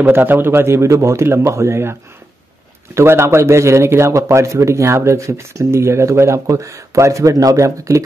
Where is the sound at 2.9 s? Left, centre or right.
Right.